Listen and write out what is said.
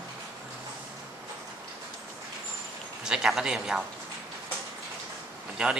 Mình sẽ cặp nó đi vòng vòng. Mình cho.